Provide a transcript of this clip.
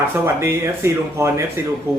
สวัสดี FC ลุงพล FC ลุงภู